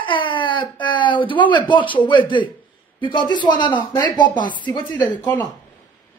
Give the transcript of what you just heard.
The one wey born throway dey. Because this one na him born Basti, wetin dem dey call am?